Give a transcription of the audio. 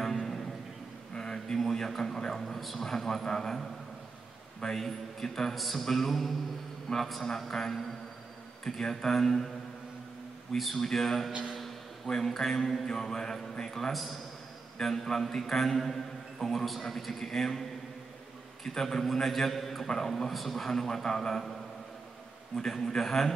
Yang dimuliakan oleh Allah Subhanahu wa taala. Baik, kita sebelum melaksanakan kegiatan wisuda UMKM Jawa Barat naik kelas dan pelantikan pengurus ABCGM, kita bermunajat kepada Allah Subhanahu wa taala. Mudah-mudahan.